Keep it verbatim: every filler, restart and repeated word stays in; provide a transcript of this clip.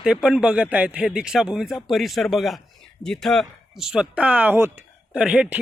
ते पण बघत आहेत. हे दीक्षाभूमीचा परिसर बघा, जिथं स्वतः आहोत. तर हे ठिकाण.